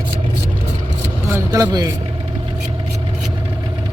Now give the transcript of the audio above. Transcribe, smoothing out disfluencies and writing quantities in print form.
Killup.